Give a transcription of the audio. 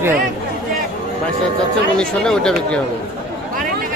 22,000 চাচ্ছে, 19 হলে ওইটা বিক্রি হবে।